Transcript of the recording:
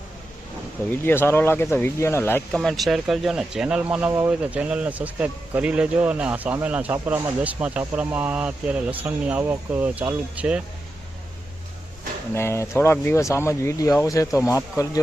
તો વિડીયો સારો લાગે તો વિડીયોને like, comment, share કરજો અને ચેનલમાં નવા હોય તો ચેનલને સબસ્ક્રાઈબ કરી લેજો. અને આ સામેના છાપરામાં, 10મા છાપરામાં અત્યારે લસણની આવક ચાલુ જ છે અને થોડાક દિવસ આમ જ વિડીયો આવશે, તો માફ કરજો.